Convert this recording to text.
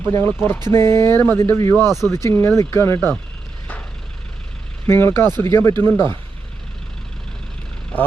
അപ്പോൾ ഞങ്ങൾ കുറച്ച് നേരം അതിന്റെ വ്യൂ ആസ്വദിച്ച് ഇങ്ങനെ നിൽക്കുകയാണ് കേട്ടോ. നിങ്ങൾക്ക് ആസ്വദിക്കാൻ പറ്റുന്നുണ്ടോ?